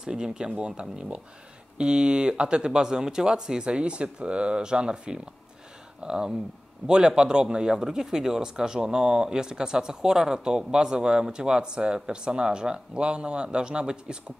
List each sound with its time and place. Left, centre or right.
0.0 s speech: centre